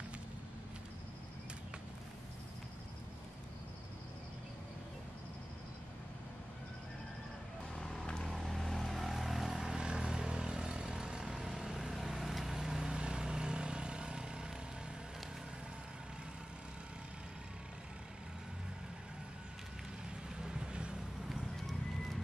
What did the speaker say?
(no speech)